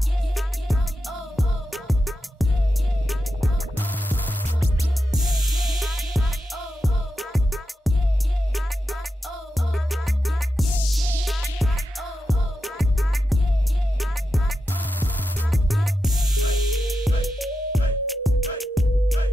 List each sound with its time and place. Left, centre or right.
0.4 s music: centre
9.7 s music: centre